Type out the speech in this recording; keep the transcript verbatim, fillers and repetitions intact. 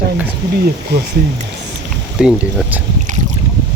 তিনটে বাচ্চা।